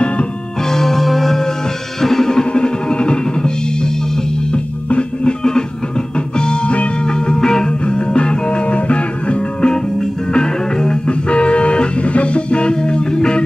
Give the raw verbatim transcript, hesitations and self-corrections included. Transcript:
(no speech)